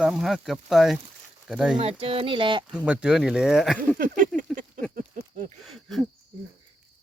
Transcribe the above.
ตามหาเกือบตายก็ได้ มาเจอนี่แหละ เพิ่งมาเจอนี่แหละ